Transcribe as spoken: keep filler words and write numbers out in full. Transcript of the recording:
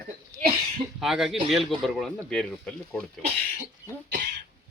ಹಾಗಾಗಿ ಮೇಲ್ಗೊಬ್ಬರಗಳನ್ನು ಬೇರೆ ರೂಪದಲ್ಲಿ ಕೊಡ್ತೇವೆ.